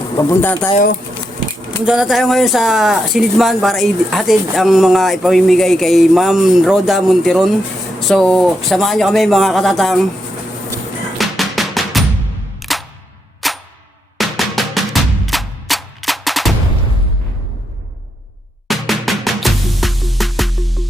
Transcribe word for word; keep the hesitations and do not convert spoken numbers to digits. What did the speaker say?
Papunta na tayo. Punta na tayo ngayon sa Sinidman para ihatid ang mga ipamimigay kay Ma'am Roda Monteron. So, samahan nyo kami mga katatang.